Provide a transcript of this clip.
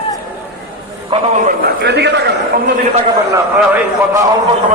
কথা বলবেন না, এদিকে তাকান, অন্যদিকে তাকাবেন না। আপনারা এই কথা অল্প সময়।